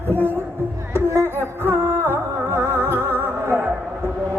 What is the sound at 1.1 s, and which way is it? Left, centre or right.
Music, right.